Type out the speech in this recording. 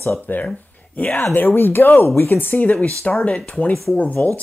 Up there. Yeah, there we go. We can see that we start at 24 volts.